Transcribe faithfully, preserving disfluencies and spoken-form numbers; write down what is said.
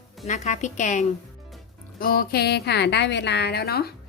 นะคะพริกแกง โอเคค่ะ ได้เวลาแล้วเนาะ